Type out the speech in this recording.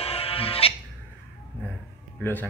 Nah, beliau.